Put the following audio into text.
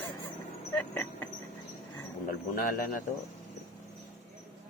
Bunal-bunalan na to.